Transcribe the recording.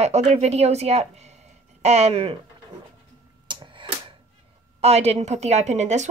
My other videos yet. I didn't put the eye pin in this